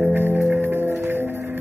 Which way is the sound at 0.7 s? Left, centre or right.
Right.